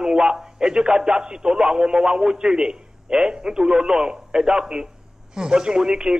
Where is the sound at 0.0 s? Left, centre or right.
Centre.